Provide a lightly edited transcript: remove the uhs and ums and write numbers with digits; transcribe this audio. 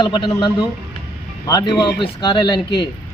పట్టణం నందు RDO office కార్యాలయానికి.